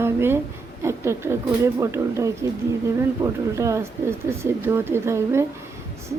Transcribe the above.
একটা একটা করে পটলটাকে দিয়ে দেবেন। পটলটা আস্তে আস্তে সেদ্ধ হতে থাকবে।